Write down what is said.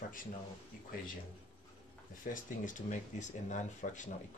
Fractional equation. The first thing is to make this a non-fractional equation.